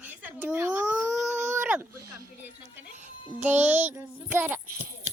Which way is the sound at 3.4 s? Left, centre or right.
Centre.